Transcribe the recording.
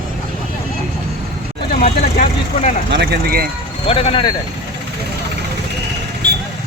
కొంచెం మధ్యలో గ్యాప్ తీసుకోండి అన్న. మనకెందుకే? ఫోటో కన్నాడు.